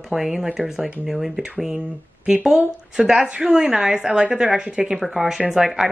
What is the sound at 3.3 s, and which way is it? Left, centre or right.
Speech, right.